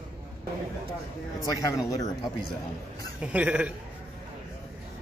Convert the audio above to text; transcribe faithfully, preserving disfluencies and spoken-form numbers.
It's like having a litter of puppies at home.